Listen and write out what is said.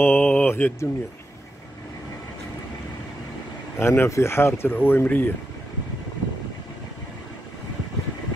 الله يا الدنيا. أنا في حارة العويمرية.